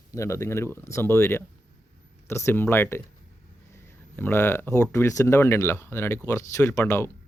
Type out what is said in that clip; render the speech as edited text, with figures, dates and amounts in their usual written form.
ഇതുണ്ടോ, ഇതിങ്ങനെ ഒരു സംഭവം വരിക. ഇത്ര സിമ്പിളായിട്ട്. നമ്മുടെ ഹോട്ട് വീൽസിന്റെ വണ്ടി ഉണ്ടല്ലോ, അതിനടി കുറച്ച് വലിപ്പം ഉണ്ടാവും.